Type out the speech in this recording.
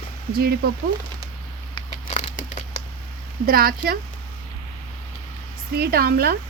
జీడిపప్పు, ద్రాక్ష, స్వీట్ ఆమ్లా.